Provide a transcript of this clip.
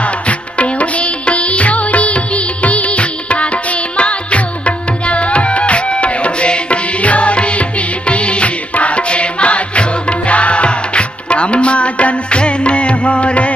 তেওঁৰে জীয়ৰী বিবি ফাতেমা জহুৰা। তেওঁৰে জীয়ৰী বিবি ফাতেমা জহুৰা। আম্মা জান স্নেহৰে।